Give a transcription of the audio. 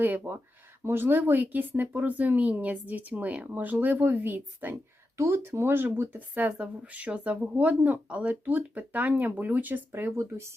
Можливо, якісь непорозуміння з дітьми, можливо, відстань. Тут може бути все, що завгодно, але тут питання болюче з приводу.